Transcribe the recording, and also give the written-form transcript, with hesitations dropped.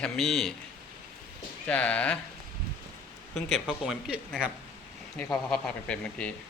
แฮมมี่ จ๋า เพิ่งเก็บเข้ากรงไปเมื่อกี้นะครับ นี่เขาพักไปเป็นเมื่อกี้